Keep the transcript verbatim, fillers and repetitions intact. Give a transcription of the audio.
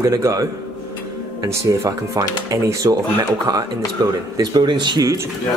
I'm gonna go and see if I can find any sort of metal cutter in this building. This building's huge. Yeah.